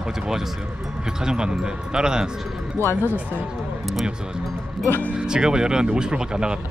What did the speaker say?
어제 뭐 하셨어요? 백화점 갔는데 따라다녔어요. 뭐 안 사셨어요? 돈이 없어가지고. 지갑을 열었는데 50불밖에 안 나갔다.